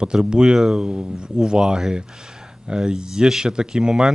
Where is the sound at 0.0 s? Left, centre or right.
Centre.